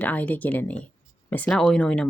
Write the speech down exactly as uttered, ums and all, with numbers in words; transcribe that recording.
Aile geleneği. Mesela oyun oynama.